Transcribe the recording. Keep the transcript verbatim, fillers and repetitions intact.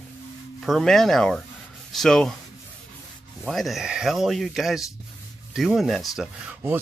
per man hour. So why the hell are you guys doing that stuff? Well,